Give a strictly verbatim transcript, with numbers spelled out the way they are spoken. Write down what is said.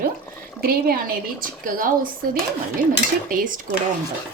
Gravy అనేది చిక్కగా వస్తుంది, మళ్ళీ మంచి టేస్ట్ కూడా ఉంటుంది.